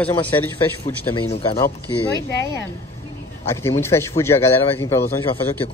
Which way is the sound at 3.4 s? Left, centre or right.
Centre.